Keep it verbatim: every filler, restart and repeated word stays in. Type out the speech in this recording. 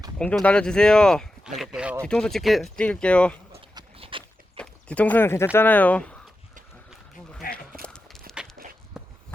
공 좀 날려주세요. 날릴게요. 뒤통수 찍게, 찍을게요. 뒤통수는 괜찮잖아요.